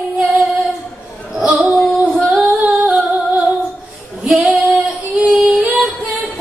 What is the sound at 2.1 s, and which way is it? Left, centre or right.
Female singing, centre.